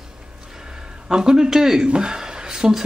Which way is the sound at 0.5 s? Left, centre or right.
Centre.